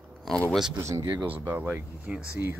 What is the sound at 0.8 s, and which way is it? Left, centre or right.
Speech, right.